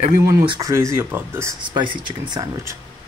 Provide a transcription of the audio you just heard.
Everyone was crazy about this spicy chicken sandwich.